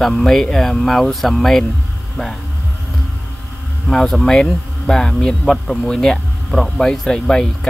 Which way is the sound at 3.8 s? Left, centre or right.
Centre.